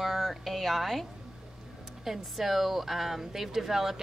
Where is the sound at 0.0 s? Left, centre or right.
Centre.